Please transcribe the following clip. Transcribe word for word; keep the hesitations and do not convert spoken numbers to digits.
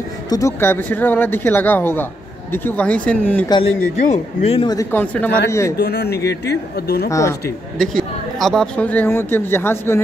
तो जो कैपेसिटर वाला देखिए लगा होगा, देखिए वहीं से निकालेंगे। क्यों मेन देखिए कॉन्सेप्ट हमारा ये है, दोनों निगेटिव और दोनों हाँ, पॉजिटिव। देखिए अब आप सोच रहे होंगे कि यहाँ से क्यों।